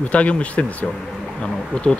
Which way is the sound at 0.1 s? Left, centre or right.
Left.